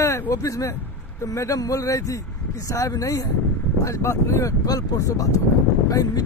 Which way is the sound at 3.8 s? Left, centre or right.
Left.